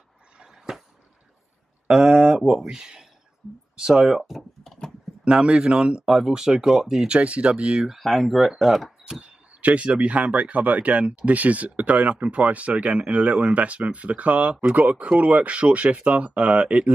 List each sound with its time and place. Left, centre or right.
0.4 s a sound: centre
1.9 s speech: centre
5.2 s speech: right
7.1 s speech: right; by 8.0 s centre
8.0 s speech: centre
8.8 s speech: centre
9.2 s a sound: right
9.9 s speech: right